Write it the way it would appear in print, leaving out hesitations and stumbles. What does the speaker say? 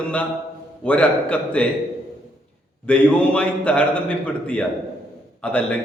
ഒരക്കത്തെ ദൈവവുമായി താരതമ്യപ്പെടുത്തിയാൽ, അതല്ലെങ്കിൽ.